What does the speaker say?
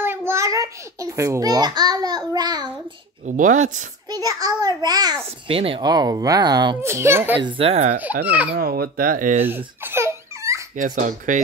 With water and spin it all around. What? Spin it all around. Spin it all around? What is that? I don't know what that is. You guys are crazy.